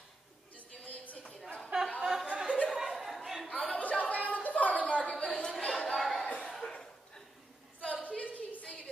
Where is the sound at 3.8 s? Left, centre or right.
Left.